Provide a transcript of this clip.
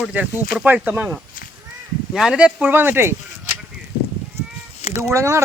Super പഴുത്ത മാങ്ങ. ഞാനിത് എപ്പോഴും വന്നിട്ടേ ഇതുകൂടെ അങ്ങ്.